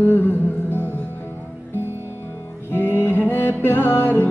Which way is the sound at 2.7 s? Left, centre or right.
Left.